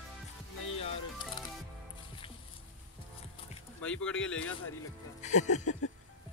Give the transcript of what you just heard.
नहीं यार भाई पकड़ के ले गया सारी लगता है।